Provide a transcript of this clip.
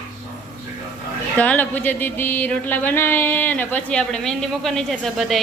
તો હાલો, પૂજા દીદી રોટલા બનાવે અને પછી આપણે મહેંદી મૂકવાની છે, તો બધા.